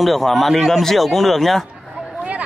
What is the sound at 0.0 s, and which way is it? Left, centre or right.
Speech, centre.